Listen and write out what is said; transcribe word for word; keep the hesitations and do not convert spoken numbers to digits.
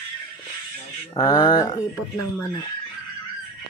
Ah, Alagang ipot ng manok.